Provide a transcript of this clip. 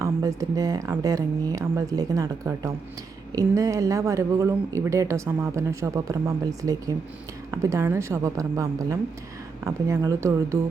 അമ്പലത്തിന്റെ അവിടെ ഇറങ്ങി അമ്പലത്തിലേക്ക് നടക്കുക കേട്ടോ. ഇന്ന് എല്ലാ വരവുകളും ഇവിടെ കേട്ടോ സമാപനം, ശോഭപ്പറമ്പ് അമ്പലത്തിലേക്ക്. അപ്പോൾ ഇതാണ് ശോഭപ്പറമ്പ് അമ്പലം. അപ്പോൾ ഞങ്ങൾ തൊഴുതു.